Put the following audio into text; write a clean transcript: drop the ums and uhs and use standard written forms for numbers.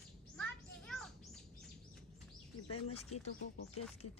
待ってよ。いっぱい mosquito ここ気をつけて。